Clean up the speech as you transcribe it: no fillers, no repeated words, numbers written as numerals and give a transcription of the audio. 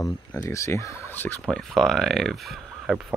As you can see, 6.5 high performance.